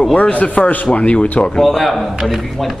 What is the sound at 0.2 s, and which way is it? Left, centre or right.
A man's voice, left.